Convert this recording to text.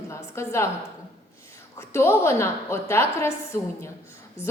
Будь ласка, загадку. Хто вона, ота красуня?